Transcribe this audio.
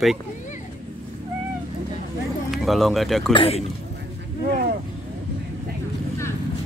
Baik. Kalau nggak ada gol hari ini.